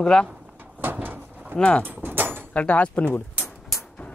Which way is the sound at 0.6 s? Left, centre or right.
Right.